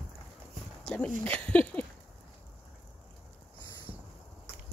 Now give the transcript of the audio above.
Lamig.